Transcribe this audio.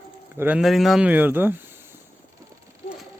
Görenler inanmıyordu.